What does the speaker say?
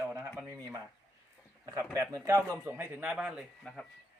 นะฮะมันไม่มีมานะครับ89,000รวมส่งให้ถึงหน้าบ้านเลยนะครับ